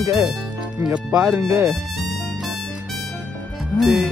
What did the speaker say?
இங்க பாருங்க.